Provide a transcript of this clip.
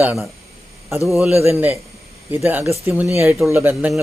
അതുപോലെ തന്നെ ഇത് അഗസ്ത്യമുനിയായിട്ടുള്ള ബന്ധങ്ങൾ.